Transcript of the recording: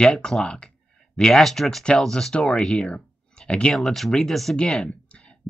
Jet clock. The asterisk tells the story here. Again, let's read this again.